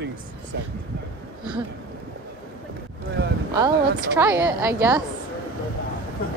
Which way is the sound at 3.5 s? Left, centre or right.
Centre.